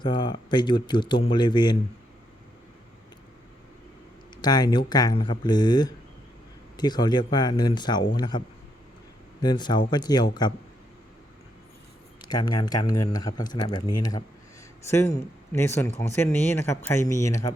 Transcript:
ก็ไปหยุดอยู่ตรงบริเวณ ใต้นิ้วกลางนะครับ หรือ ที่เขาเรียกว่าเนินเสานะครับ เนินเสาก็เกี่ยวกับ การงานการเงินนะครับ ลักษณะแบบนี้นะครับ ซึ่งในส่วนของเส้นนี้นะครับ ใครมีนะครับ